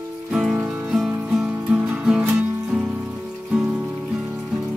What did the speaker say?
(no speech)